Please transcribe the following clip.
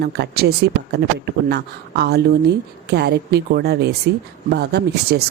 Cut చేసి పక్కన పెట్టుకున్న ఆలూని, క్యారెట్ని కూడా వేసి బాగా మిక్స్ చేసుకోవాలి.